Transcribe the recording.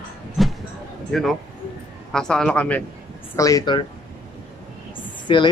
You know, nasa ano kami? Escalator. See you later.